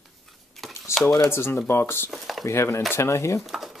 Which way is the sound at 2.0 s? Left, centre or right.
Centre.